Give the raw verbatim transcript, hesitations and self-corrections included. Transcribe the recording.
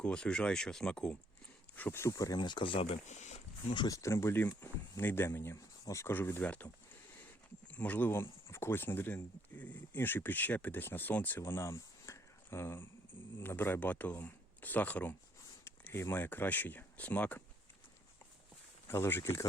Освіжаючого смаку. Щоб супер, я б не сказав би. Ну, щось тремболі не йде мені, от скажу відверто. Можливо, в когось на іншій підщепі, десь на сонці, вона е, набирає багато сахару і має кращий смак. Але вже кілька